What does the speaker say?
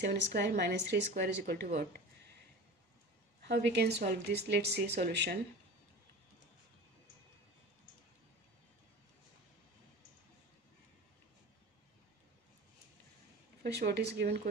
7 square minus 3 square is equal to what? How we can solve this? Let's see solution. First, what is given?